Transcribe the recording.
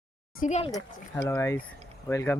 Serial দেখছে। Hello guys, welcome.